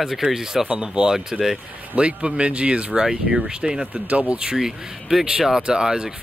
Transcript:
Kinds of crazy stuff on the vlog today. Lake Bemidji is right here. We're staying at the DoubleTree. Big shout out to Isaac.